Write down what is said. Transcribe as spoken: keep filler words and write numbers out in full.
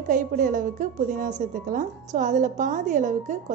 கைப்பிடி அளவுக்கு புதினா சேர்த்துக்கலாம். ஸோ அதில் பாதி அளவுக்கு.